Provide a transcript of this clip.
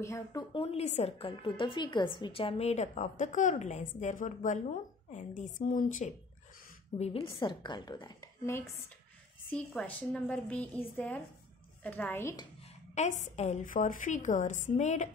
We have to only circle to the figures which are made up of the curved lines. Therefore, balloon and this moon shape, we will circle to that. Next, see question number B is there. Write SL for figures made